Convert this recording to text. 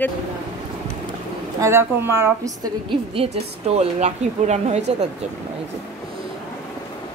আর দেখো মার অফিস থেকে গিফট দিয়েছে স্টোল, রাখি পুরানো হয়েছে তার জন্য। এই যে।